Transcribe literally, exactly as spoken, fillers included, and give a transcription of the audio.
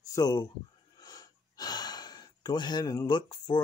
So go ahead and look for